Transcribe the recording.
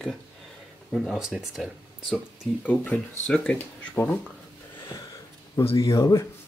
Und aufs Netzteil. So, die Open Circuit Spannung, was ich hier habe.